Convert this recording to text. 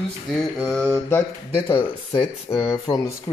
Use the data set from the screen.